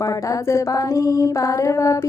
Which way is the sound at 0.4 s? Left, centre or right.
Left.